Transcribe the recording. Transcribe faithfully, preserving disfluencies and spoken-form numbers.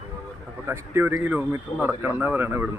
അപ്പോൾ കഷ്ടി ഒരു കിലോമീറ്റർ നടക്കണം എന്നാണ് പറയണത് ഇവിടുന്ന്.